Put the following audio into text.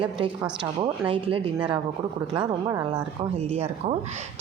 பிரேக்ஃபாஸ்ட்டாகவோ நைட்டில் டின்னராகவோ கூட கொடுக்கலாம். ரொம்ப நல்லாயிருக்கும், ஹெல்த்தியாக இருக்கும்.